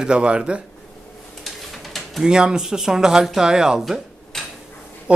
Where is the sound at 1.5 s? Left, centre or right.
Centre.